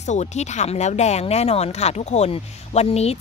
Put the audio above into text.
สูตรที่ทำแล้วแดงแน่นอนค่ะทุกคน วันนี้